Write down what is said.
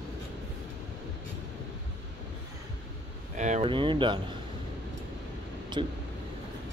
And we're done. 2.